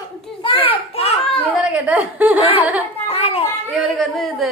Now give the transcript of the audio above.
நீ தானே கேட்ட? இவருக்கு வந்து இது.